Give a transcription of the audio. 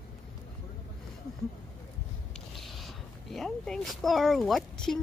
Yan, thanks for watching.